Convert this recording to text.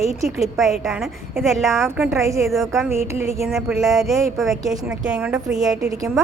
Variety ക്ലിപ്പായിട്ടാണ്. ഇതെല്ലാവർക്കും try ചെയ്ത് നോക്കാം. വീട്ടിലിരിക്കുന്ന പിള്ളേർ ഇപ്പോൾ വെക്കേഷനൊക്കെ ആയതുകൊണ്ട് ഫ്രീ ആയിട്ടിരിക്കുമ്പോൾ.